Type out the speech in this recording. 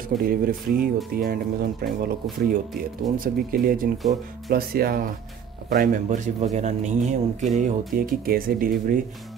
को delivery free होती है and Amazon prime वालों को फ्री होती है। तो उन सभी के लिए जिनको प्लस या प्राइम मेंबरशिप वगैरह नहीं है, उनके लिए होती है कि कैसे डिलीवरी।